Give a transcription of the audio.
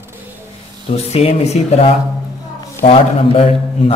तो सेम इसी तरह पार्ट नंबर।